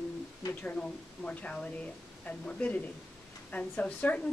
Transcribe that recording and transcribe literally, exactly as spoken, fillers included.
maternal mortality and morbidity. And so certain